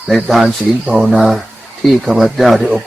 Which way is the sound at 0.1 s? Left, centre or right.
Centre.